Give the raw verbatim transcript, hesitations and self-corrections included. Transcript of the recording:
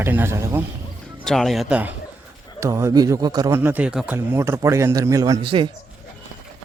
કાઢી નાખ્યા કોણ ચાળે હતા. તો હવે બીજું કોઈ કરવાનું નથી, એક ખાલી મોટર પડી અંદર મેલવાની છે.